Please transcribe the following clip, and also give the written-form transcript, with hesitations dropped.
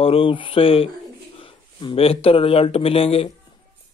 और उससे बेहतर रिजल्ट मिलेंगे।